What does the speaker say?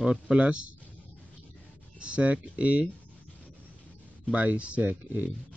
और plus sec A by sec A।